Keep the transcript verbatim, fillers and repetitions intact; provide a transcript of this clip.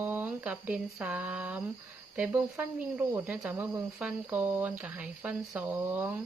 องกับเด่นสามไปเบิ่งฟันวิ่งรูดนะจ๊ะมาเบิ่งฟันก่อนก็ให้ฟันสอง